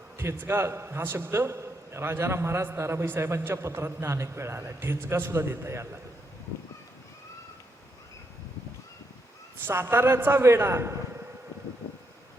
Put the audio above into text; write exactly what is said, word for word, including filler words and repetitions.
ठेचका हा शब्द राजाराम महाराज ताराबाई साहेबांच्या पत्रातनं अनेक वेळा आला. ठेचका सुद्धा देता यायला लागला. साताऱ्याचा वेढा.